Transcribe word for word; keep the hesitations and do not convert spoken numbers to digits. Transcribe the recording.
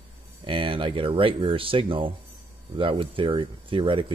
and I get a right rear signal, that would theory, theoretically